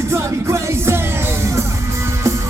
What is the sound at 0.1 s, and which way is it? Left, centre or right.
Music, right.